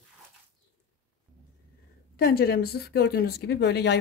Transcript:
Tenceremizi gördüğünüz gibi böyle yay.